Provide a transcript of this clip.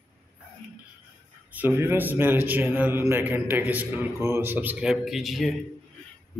So viewers, मेरे channel मैकेंटेक school को subscribe कीजिए।